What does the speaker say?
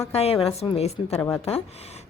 నిమ్మకాయ రసం వేసిన తర్వాత.